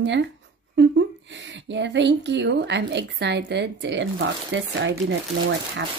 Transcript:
Yeah, thank you. I'm excited to unbox this, so I do not know what happened.